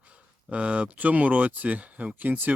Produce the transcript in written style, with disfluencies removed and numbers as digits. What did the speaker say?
В цьому році, в кінці